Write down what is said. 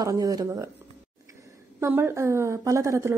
പറഞ്ഞു തരുന്നത്. നമ്മൾ പലതരത്തിലുള്ള